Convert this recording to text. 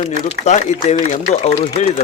ನೀಡುತ್ತಾ ಇದ್ದೇವೆ ಎಂದು ಅವರು ಹೇಳಿದರು.